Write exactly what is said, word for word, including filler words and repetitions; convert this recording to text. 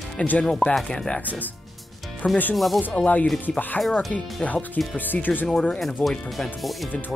and general back-end access. Permission levels allow you to keep a hierarchy that helps keep procedures in order and avoid preventable inventory.